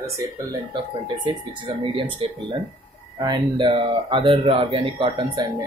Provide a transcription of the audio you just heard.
A staple length of 26, which is a medium staple length, and other organic cottons and